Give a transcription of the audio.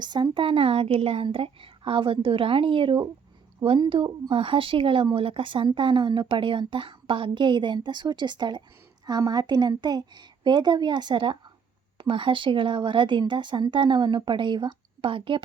ಸಂತಾನ ಆಗಿಲ್ಲ ಅಂದರೆ ಆ ಒಂದು ರಾಣಿಯರು ಒಂದು ಮಹರ್ಷಿಗಳ ಮೂಲಕ ಸಂತಾನವನ್ನು ಪಡೆಯುವಂಥ ಭಾಗ್ಯ ಇದೆ ಅಂತ ಸೂಚಿಸ್ತಾಳೆ. ಆ ಮಾತಿನಂತೆ ವೇದವ್ಯಾಸರ ಮಹರ್ಷಿಗಳ ವರದಿಂದ ಸಂತಾನವನ್ನು ಪಡೆಯುವ ಭಾಗ್ಯ.